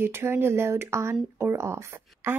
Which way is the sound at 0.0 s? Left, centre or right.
Right.